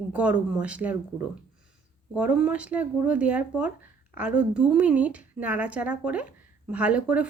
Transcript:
গরম মশলার গুঁড়ো। গরম মশলার গুঁড়ো দেওয়ার পর আরও 2 মিনিট নাড়াচাড়া করে ভালো করে।